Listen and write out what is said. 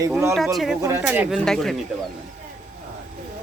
কোনটা ছেড়ে কোনটা নেবেন দেখেন। নিতে পারবেন।